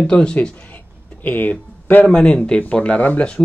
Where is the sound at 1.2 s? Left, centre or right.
Left.